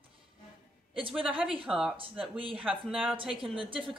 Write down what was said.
It's with a heavy heart that we have now taken the difficult